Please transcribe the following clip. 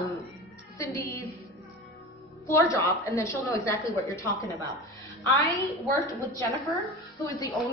Cindy's floor drop, and then she'll know exactly what you're talking about. I worked with Jennifer, who is the owner.